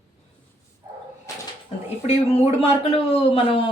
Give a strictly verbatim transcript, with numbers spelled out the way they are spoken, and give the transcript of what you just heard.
అంతే. ఇప్పుడు ఈ మూడు మార్కులు మనం.